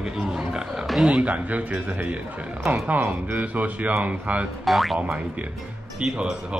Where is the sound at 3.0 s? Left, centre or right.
Right.